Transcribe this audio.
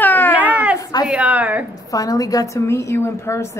Yes, we are. Finally got to meet you in person.